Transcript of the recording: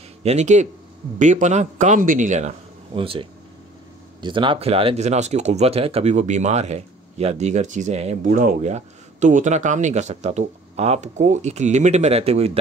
यानी कि बेपनाह काम भी नहीं लेना उनसे। जितना आप खिला रहे हैं, जितना उसकी क़ुव्वत है, कभी वो बीमार है या दीगर चीज़ें हैं, बूढ़ा हो गया तो वो उतना काम नहीं कर सकता। तो आपको एक लिमिट में रहते हुए।